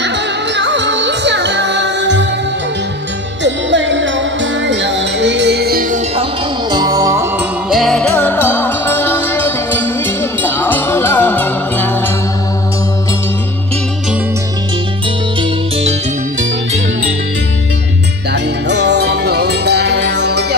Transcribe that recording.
Nói sao tình bên lâu lời yêu không ngọt, để đến hôm nay thì nở lòng nào. Đành ôm thương đau.